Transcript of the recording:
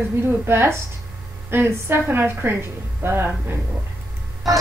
We do it best, and Steph and I's cringy, but anyway.